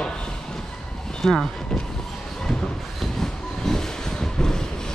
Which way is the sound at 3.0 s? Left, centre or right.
Centre.